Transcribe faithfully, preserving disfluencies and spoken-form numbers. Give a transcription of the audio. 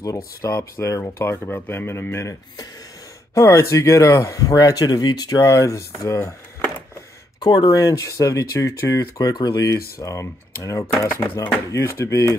Little stops there. We'll talk about them in a minute. All right, so you get a ratchet of each drive. It's the quarter inch, seventy-two tooth, quick release. Um, I know Craftsman's not what it used to be.